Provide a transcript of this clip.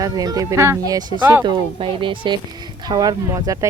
রেঁধে বেড়ে নিয়ে এসেছি। তো বাইরে এসে খাওয়ার মজাটা।